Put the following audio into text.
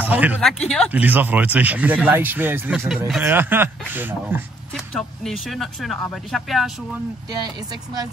Auto lackiert. Die Lisa freut sich. Damit er gleich schwer ist, links und rechts. Ja. Genau. Tipptopp. Nee, schöne, schöne Arbeit. Ich habe ja schon der E36.